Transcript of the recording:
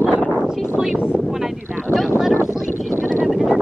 She sleeps when I do that. Don't let her sleep. She's gonna have energy.